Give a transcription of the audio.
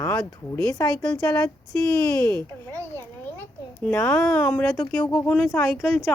ধরে সাইকেল চালাচ্ছে। তোমরা জানোই না তো? না, আমরা তো কেউ কখনো সাইকেল।